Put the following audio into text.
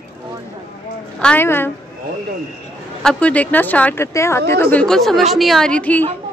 आए मैम, अब कुछ देखना स्टार्ट करते हैं। आते तो बिल्कुल समझ नहीं आ रही थी।